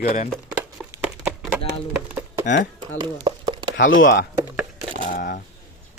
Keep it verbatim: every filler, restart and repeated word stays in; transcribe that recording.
করেন? আলু। হ্যাঁ, হালুয়া। হালুয়া। আহ,